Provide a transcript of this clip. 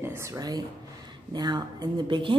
Right? Now, in the beginning,